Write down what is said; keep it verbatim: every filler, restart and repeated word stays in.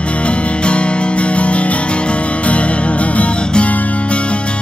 (no speech)